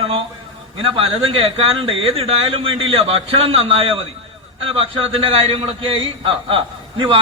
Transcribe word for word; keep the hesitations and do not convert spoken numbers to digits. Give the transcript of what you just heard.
ഇങ്ങനെ പലതും കേൾക്കാനുണ്ട്. ഏതിടായാലും വേണ്ടിയില്ല, ഭക്ഷണം നന്നായാ മതി. അങ്ങനെ ഭക്ഷണത്തിന്റെ കാര്യങ്ങളൊക്കെയായി. ആ ആ ഇനി.